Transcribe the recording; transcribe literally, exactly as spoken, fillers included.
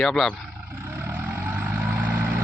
Ablam.